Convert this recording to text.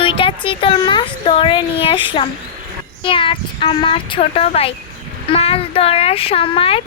দুইটা চিতল মাছ ধরে নিয়ে আসলাম। আর আমার ছোট ভাই মাছ ধরার সময়।